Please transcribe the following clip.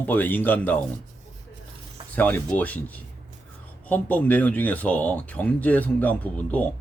헌법의 인간다운 생활이 무엇인지, 헌법 내용 중에서 경제성장 부분도